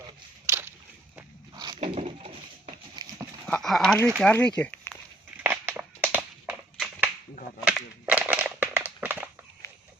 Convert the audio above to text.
আর রেখে, আর রেখে।